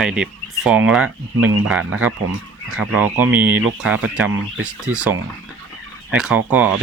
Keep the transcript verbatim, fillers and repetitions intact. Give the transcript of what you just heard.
ข่ดิบฟองละ หนึ่ง บาทนะครับผมนะครับเราก็มีลูกค้าประจำไปที่ส่ง ให้เขาก็เอาไป